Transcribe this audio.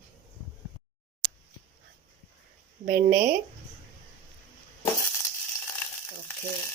ಬೆಣ್ಣೆ. ಓಕೆ.